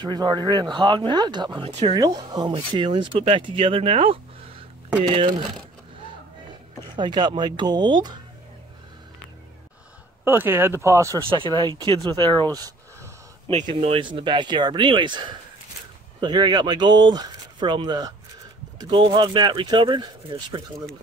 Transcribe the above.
We've already ran the Hogmat, got my material, all my tailings put back together now. And I got my gold. Okay, I had to pause for a second. I had kids with arrows making noise in the backyard. But anyways, so here I got my gold from the gold Hogmat recovered. We're gonna sprinkle a little